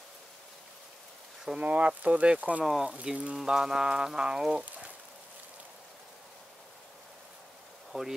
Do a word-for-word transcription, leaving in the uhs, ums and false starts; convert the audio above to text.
その後でこの銀バナナを掘り。